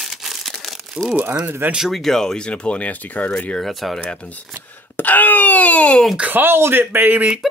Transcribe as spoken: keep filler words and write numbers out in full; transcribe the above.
Ooh, on an adventure we go. He's gonna pull a nasty card right here. That's how it happens. Boom! Called it, baby!